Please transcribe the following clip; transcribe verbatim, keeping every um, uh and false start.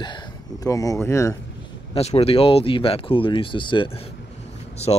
We come over here. That's where the old E V A P cooler used to sit. So.